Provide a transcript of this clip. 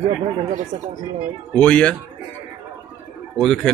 जो अपने घर का बच्चा कौन खेल रहा है भाई? वो ही है, वो जो खेल।